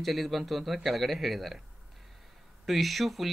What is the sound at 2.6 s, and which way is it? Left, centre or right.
Speech, centre.